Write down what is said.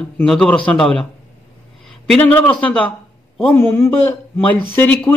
നിങ്ങൾക്ക് പ്രശ്നം ഉണ്ടാവില്ല. പിന്നെ നിങ്ങളുടെ പ്രശ്നം എന്താ? ഓ മുമ്പ് മത്സരിക്കൂല.